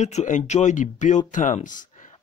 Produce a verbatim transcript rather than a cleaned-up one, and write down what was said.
To enjoy the bail terms.